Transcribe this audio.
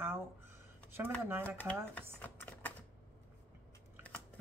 Out. Show me the Nine of Cups.